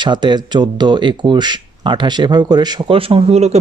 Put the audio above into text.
7-এর 14, 21, 28, এভাবে করে সকল সংখ্যাগুলোকে।